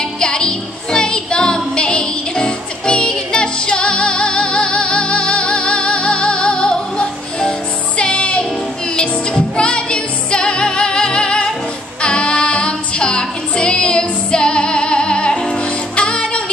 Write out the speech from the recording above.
I'd even play the maid to be in the show. Say, Mr. Producer, I'm talking to you, sir. I don't